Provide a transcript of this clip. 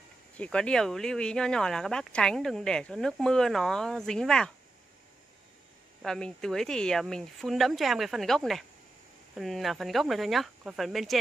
Chỉ có điều lưu ý nho nhỏ là các bác tránh đừng để cho nước mưa nó dính vào. Và mình tưới thì mình phun đẫm cho em cái phần gốc này. Phần gốc này thôi nhá. Còn phần bên trên.